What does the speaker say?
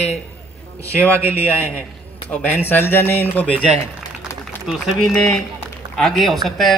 सेवा के लिए आए हैं और बहन शैलजा ने इनको भेजा है। तो सभी ने आगे हो सकता है।